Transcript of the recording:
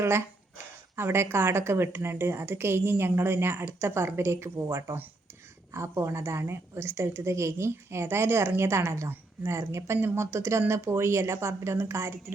അവിടെ കാടൊക്കെ വെട്ടുന്നുണ്ട്. അത് കഴിഞ്ഞ് ഞങ്ങൾ പിന്നെ അടുത്ത പറമ്പിലേക്ക് പോവാട്ടോ. ആ പോണതാണ്. ഒരു സ്ഥലത്തത് കഴിഞ്ഞ് ഏതായാലും ഇറങ്ങിയതാണല്ലോ. ഇറങ്ങിയപ്പം മൊത്തത്തിലൊന്ന് പോയി എല്ലാ പറമ്പിലൊന്നും കാര്യത്തിൽ.